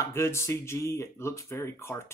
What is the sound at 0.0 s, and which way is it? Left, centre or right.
Speech, left.